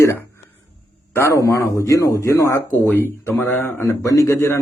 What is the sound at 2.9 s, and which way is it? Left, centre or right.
A man's voice, left.